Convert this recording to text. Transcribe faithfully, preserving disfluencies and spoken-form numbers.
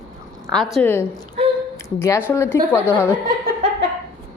আছে, গ্যাস হলে ঠিক কত হবে।